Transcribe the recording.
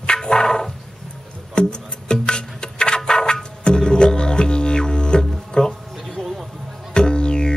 Comment?